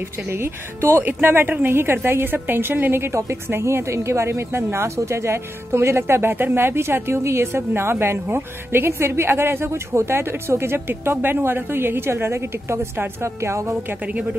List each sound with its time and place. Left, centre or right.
0.3 s a woman's voice: right